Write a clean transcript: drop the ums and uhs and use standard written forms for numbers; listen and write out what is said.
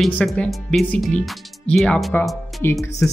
देख सकते हैं बेसिकली ये आपका एक।